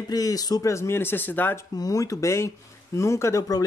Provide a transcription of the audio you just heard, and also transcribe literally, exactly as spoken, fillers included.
Supre as minhas necessidades muito bem, nunca deu problema.